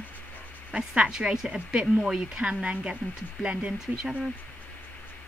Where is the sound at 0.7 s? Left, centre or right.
Right.